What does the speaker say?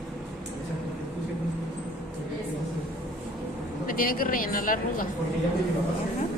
Le tiene que rellenar la arruga.